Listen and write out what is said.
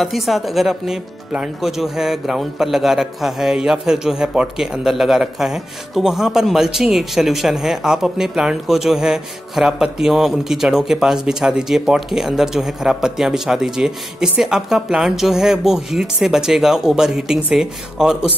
साथ ही साथ अगर अपने प्लांट को जो है ग्राउंड पर लगा रखा है या फिर जो है पॉट के अंदर लगा रखा है तो वहाँ पर मल्चिंग एक सोल्यूशन है। आप अपने प्लांट को जो है खराब पत्तियों उनकी जड़ों के पास बिछा दीजिए, पॉट के अंदर जो है खराब पत्तियां बिछा दीजिए। इससे आपका प्लांट जो है वो हीट से बचेगा, ओवर हीटिंग से, और उस